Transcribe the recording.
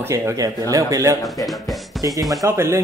เคโอเคเปลี่ยนเรื่องเปลี่ยนเรื่อง เราเปลี่ยน จริงๆมันก็เป็นเรื่อง